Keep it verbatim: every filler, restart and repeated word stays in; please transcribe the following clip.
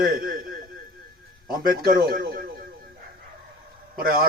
అంబేద్కర్ మరి.